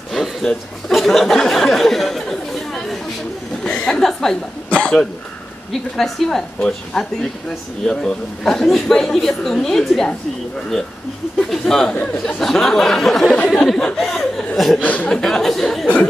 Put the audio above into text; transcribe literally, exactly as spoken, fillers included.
Двадцать пять. Когда свадьба? Сегодня. Вика красивая? Очень. А ты? Я тоже. А жених твоей невесты умнее тебя? Нет. А, чего?